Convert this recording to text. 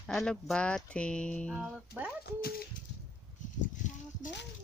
Alugbati. Alugbati. Alugbati.